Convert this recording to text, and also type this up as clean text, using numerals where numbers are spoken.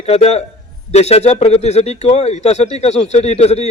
एखाद्या देशाच्या प्रगतीसाठी किंवा हितासाठी किंवा संस्थेच्या हितासाठी.